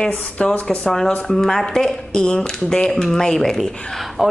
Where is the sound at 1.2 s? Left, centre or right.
Centre.